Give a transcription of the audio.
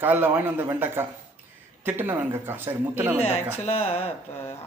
காலைல வாங்கிட்டு வந்த வெண்டைக்காய், திட்டுன வெண்டைக்காய், சரி முத்தின இல்லை, வெண்டைக்காய். ஆக்சுவலாக இப்போ.